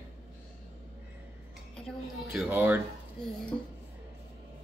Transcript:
I don't know. Too hard? Yeah.